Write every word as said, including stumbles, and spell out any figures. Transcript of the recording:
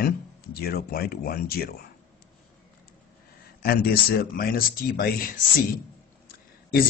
zero point one zero, and this uh, minus T by C is.